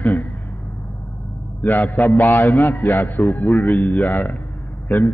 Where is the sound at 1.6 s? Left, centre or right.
Left.